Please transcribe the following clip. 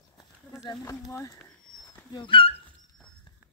زمین وای. بیا.